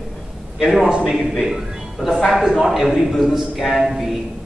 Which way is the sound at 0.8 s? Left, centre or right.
Centre.